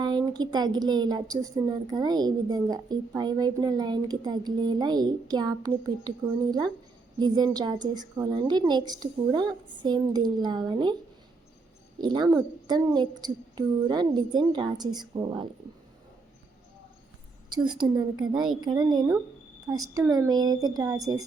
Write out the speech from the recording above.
లైన్కి తగిలేలా చూస్తున్నారు కదా, ఈ విధంగా ఈ పై వైపున లైన్కి తగిలేలా ఈ గ్యాప్ని పెట్టుకొని ఇలా డిజైన్ డ్రా చేసుకోవాలండి. నెక్స్ట్ కూడా సేమ్ దీనిలాగానే ఇలా మొత్తం నెక్ చుట్టూరా డిజైన్ డ్రా చేసుకోవాలి. చూస్తున్నారు కదా, ఇక్కడ నేను ఫస్ట్ మనం ఏదైతే డ్రా